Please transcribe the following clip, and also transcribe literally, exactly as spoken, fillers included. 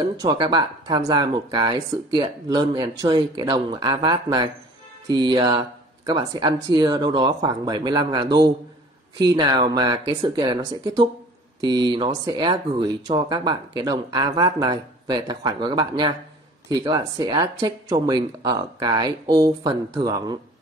Cho các bạn tham gia một cái sự kiện Learn and Trade cái đồng Avax này thì uh, các bạn sẽ ăn chia đâu đó khoảng bảy mươi lăm ngàn đô. Khi nào mà cái sự kiện này nó sẽ kết thúc thì nó sẽ gửi cho các bạn cái đồng Avax này về tài khoản của các bạn nha. Thì các bạn sẽ check cho mình ở cái ô phần thưởng.